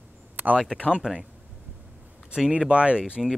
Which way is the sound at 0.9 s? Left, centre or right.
Centre.